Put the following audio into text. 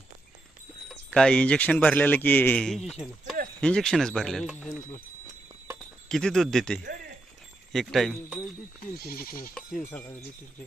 काय इंजेक्शन भरलेलं की? इंजेक्शन. इंजेक्शनच भरलेलं. इंजेक्शन. किती दूध देते एक टाइम? 3-3 litre, 3 litre.